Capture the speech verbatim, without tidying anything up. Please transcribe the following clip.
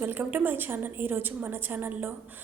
Welcome to my channel. ఈరోజు మన ఛానల్లో.